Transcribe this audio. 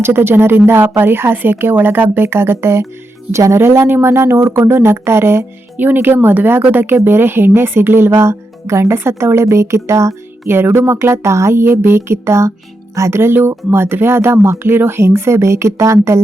ಸಮಾಜದ ಜನರಿಂದ ಪರಿಹಾಸ್ಯಕ್ಕೆ ಒಳಗಾಗಬೇಕಾಗತ್ತೆ. ಜನರೆಲ್ಲ ನಿಮ್ಮನ್ನ ನೋಡಿಕೊಂಡು ನಗ್ತಾರೆ. ಇವನಿಗೆ ಮದುವೆ ಆಗೋದಕ್ಕೆ ಬೇರೆ ಹೆಣ್ಣೆ ಸಿಗ್ಲಿಲ್ವಾ? ಗಂಡ ಸತ್ತವಳೆ ಬೇಕಿತ್ತಾ? ಎರಡು ಮಕ್ಕಳ ತಾಯಿಯೇ ಬೇಕಿತ್ತಾ? ಅದರಲ್ಲೂ ಮದುವೆ ಆದ ಮಕ್ಕಳಿರೋ ಹೆಂಗಸೆ ಬೇಕಿತ್ತಾ ಅಂತೆಲ್ಲ.